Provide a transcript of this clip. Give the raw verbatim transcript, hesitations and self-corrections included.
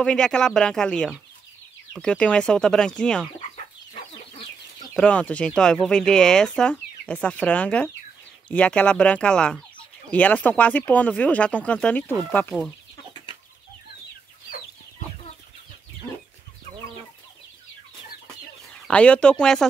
Vou vender aquela branca ali, ó. Porque eu tenho essa outra branquinha, ó. Pronto, gente, ó. Eu vou vender essa, essa franga e aquela branca lá. E elas estão quase pondo, viu? Já estão cantando e tudo pra pôr. Aí eu tô com essas.